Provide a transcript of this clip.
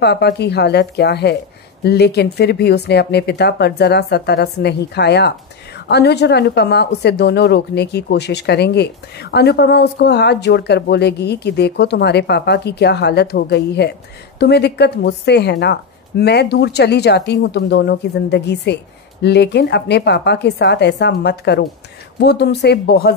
पापा की हालत क्या है, लेकिन फिर भी उसने अपने पिता पर जरा सा तरस नहीं खाया। अनुज और अनुपमा उसे दोनों रोकने की कोशिश करेंगे। अनुपमा उसको हाथ जोड़कर बोलेगी कि देखो तुम्हारे पापा की क्या हालत हो गई है, तुम्हें दिक्कत मुझसे है ना, मैं दूर चली जाती हूँ तुम दोनों की जिंदगी से, लेकिन अपने पापा के साथ ऐसा मत करो, वो तुमसे बहुत।